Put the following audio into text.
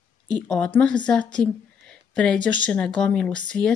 I odmah zatim pređoše na gomilu.